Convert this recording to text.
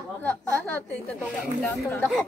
Asa ti katong dako.